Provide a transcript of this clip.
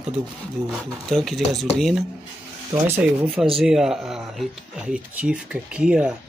Do tanque de gasolina. Então é isso aí, eu vou fazer a retífica aqui,